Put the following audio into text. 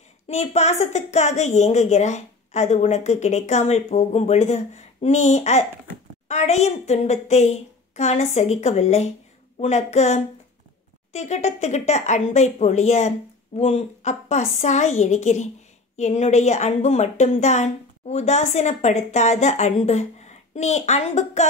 நீ பாசத்துக்காக ஏங்குகிறாய். அது உனக்கு கிடைக்காமல் போகும் பொழுது நீ அடையும் துன்பத்தை காண சகிக்கவில்லை. உனக்கு திகட்ட திகட்ட அன்பை பொழிய உன் அப்பா சாய் இருக்கிறேன். என்னுடைய அன்பு மட்டும்தான் உதாசீனப்படுத்தாத அன்பு. நீ அன்புக்காக